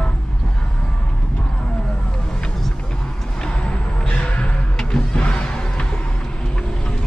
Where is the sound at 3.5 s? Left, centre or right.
Left.